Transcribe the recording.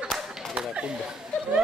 Kuda.